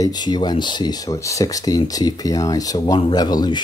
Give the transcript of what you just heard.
HUNC, so it's 16 TPI, so one revolution.